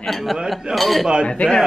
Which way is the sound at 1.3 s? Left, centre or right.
Left.